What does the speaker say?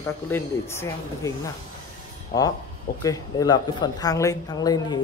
Ta cứ lên để xem tình hình nào. Đó, ok, đây là cái phần thang lên. Thang lên thì.